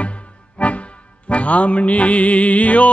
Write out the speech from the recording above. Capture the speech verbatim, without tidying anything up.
Tamni.